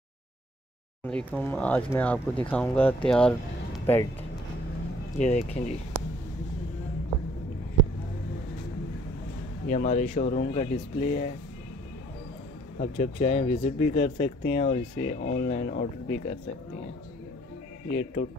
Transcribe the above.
अस्सलाम, आज मैं आपको दिखाऊंगा तैयार बेड। ये देखें जी, ये हमारे शोरूम का डिस्प्ले है। आप जब चाहें विज़िट भी कर सकते हैं और इसे ऑनलाइन ऑर्डर भी कर सकते हैं। ये।